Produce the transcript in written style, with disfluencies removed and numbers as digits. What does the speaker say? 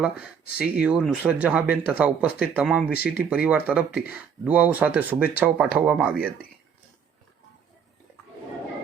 CEO Nusrat જહાંબેન તથા ઉપસ્થિત તમામ વીસીટી પરિવાર તરફથી દુઆઓ સાથે શુભેચ્છાઓ પાઠવવામાં આવી હતી.